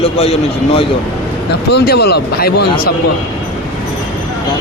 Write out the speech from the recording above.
কয়জন হয়েছে? 9 জন। না, প্রথম দিয়ে বলো, ভাই বোন সব।